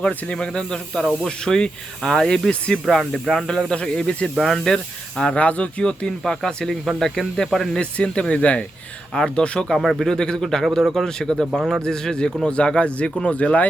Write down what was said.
Ceiling fan কিনতে দর্শক, তারা অবশ্যই ABC brand হলো দর্শক, এবিসি ব্র্যান্ডের রাজকীয় 3 পাকা সিলিং ফ্যানটা কিনতে পারেন নিশ্চিন্তে দেয়। আর দর্শক, আমার ভিডিও দেখে যদি ঢাকার ভিতরে করেন, সেক্ষেত্রে বাংলাদেশের যে কোনো জায়গায়, যে কোনো জেলায়।